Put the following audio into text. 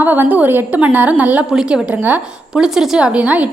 மாவை வந்து ஒரு 8 மணி நேரம் நல்லா புளிக்க விட்டுருங்க. புளிச்சிருச்சு அப்படின்னா.